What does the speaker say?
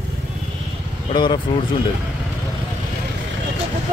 ഇവിടെ കുറേ ഫ്രൂട്ട്സും ഉണ്ട്.